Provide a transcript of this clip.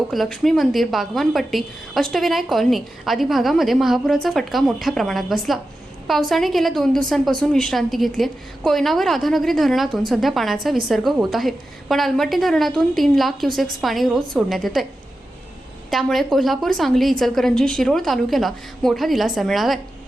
लक्ष्मी मंदिर, बागवानपट्टी, अष्टविनायक कॉलनी आदी भागामध्ये महापुराचा फटका मोठ्या प्रमाणात बसला. पावसाने गेल्या 2 दिवसांपासून विश्रांती घेतली आहे. कोयना व राधानगरी धरणातून सध्या पाण्याचा विसर्ग होत आहे, पण अलमट्टी धरणातून 3 लाख क्युसेक्स पाणी रोज सोडण्यात येत आहे. त्यामुळे कोल्हापूर, सांगली, इचलकरंजी, शिरोळ तालुक्याला मोठा दिलासा मिळाला आहे.